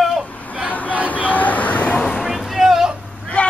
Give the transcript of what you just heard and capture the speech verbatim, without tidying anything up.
o. Gbangba ni o. Funfun ni o.